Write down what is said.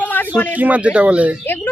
শুটকি মাছ যেটা বলে। এগুলো।